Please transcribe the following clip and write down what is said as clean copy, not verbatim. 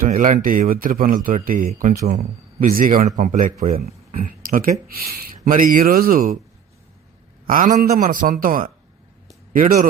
ఇలాంటి ఒత్తిడి పనులతోటి కొంచెం బిజీగా ఉండి పంపలేకపోయాను. ఓకే, మరి ఈరోజు ఆనందం మన సొంతం 7వ.